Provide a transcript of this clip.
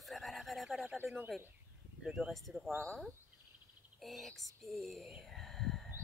Avale, avale, avale, avale le nombril. Le dos reste droit. Et expire.